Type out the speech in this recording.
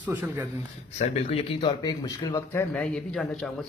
Social gathering से। Sir बिल्कुल यकीनी तौर पे एक मुश्किल वक्त है। मैं ये भी जानना चाहूँगा।